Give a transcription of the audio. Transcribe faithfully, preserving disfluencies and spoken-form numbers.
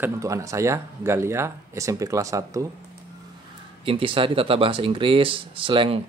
Untuk anak saya, Galia, S M P kelas satu. Intisari Tata Bahasa Inggris, slang.